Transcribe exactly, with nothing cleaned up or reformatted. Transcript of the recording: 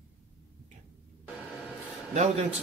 Okay. Now we're going to